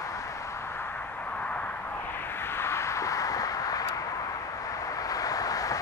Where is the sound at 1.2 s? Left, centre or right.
Left.